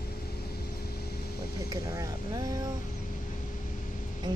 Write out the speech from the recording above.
We're picking her up now. And